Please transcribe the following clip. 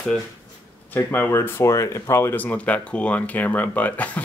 To take my word for it. It probably doesn't look that cool on camera, but